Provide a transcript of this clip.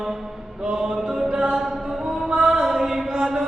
কতটা তোমায় ভালো।